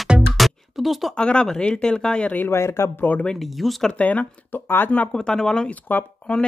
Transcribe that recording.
तो दोस्तों अगर आप रेलटेल का या रेलवायर का ब्रॉडबैंड यूज़ करते हैं ना, तो आज मैं आपको बताने वाला हूँ इसको आप ऑनलाइन।